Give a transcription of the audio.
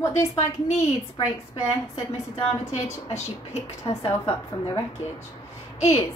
What this bike needs, Breakspear, said Mrs. Armitage, as she picked herself up from the wreckage, is